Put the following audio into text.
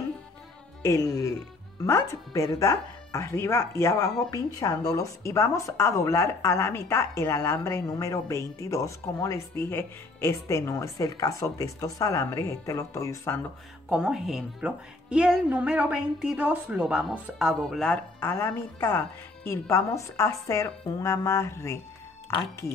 El mat, ¿verdad? Arriba y abajo pinchándolos, y vamos a doblar a la mitad el alambre número 22. Como les dije, este no es el caso de estos alambres, este lo estoy usando como ejemplo. Y el número 22 lo vamos a doblar a la mitad y vamos a hacer un amarre aquí.